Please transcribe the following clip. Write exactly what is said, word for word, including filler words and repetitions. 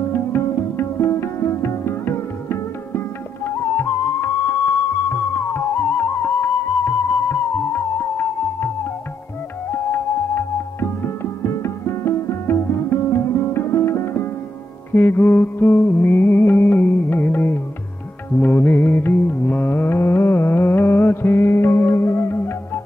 কে গো তুমি এলে মনেরই মাঝে?